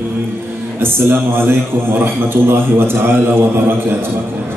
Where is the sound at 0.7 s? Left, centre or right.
Right.